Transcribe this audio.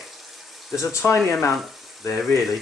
There's a tiny amount there really.